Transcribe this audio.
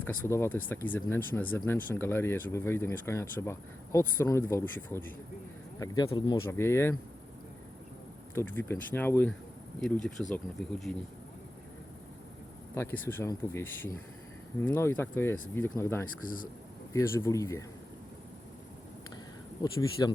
Klatka schodowa to jest taki zewnętrzne galerie, żeby wejść do mieszkania, trzeba od strony dworu się wchodzi. Jak wiatr od morza wieje, to drzwi pęczniały i ludzie przez okno wychodzili. Takie słyszałem powieści. No i tak to jest. Widok na Gdańsk z wieży w Oliwie. Oczywiście tam